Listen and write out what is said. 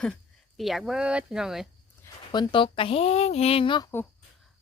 เปียกเบิดพี่น้องเอ้ย ฝนตกก็แห้งแห้งเนาะโอ้